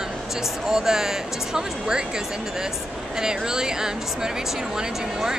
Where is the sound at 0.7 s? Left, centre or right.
Centre.